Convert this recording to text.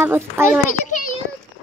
Have a Spider-Man. You can't use.